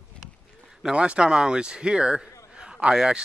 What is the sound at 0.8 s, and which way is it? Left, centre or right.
A man's voice, centre.